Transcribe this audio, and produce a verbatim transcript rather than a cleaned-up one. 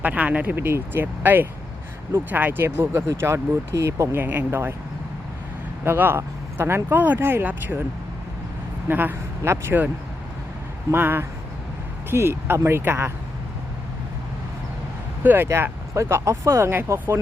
ประธานาธิบดีเจฟเอ้ย ลูกชายเจฟบุชก็คือจอร์จบุชที่โป่งแยงแองดอย แล้วก็ตอนนั้นก็ได้รับเชิญ นะคะรับเชิญ มา ที่อเมริกา เพื่อจะเพื่อก็ offer ไงพอคน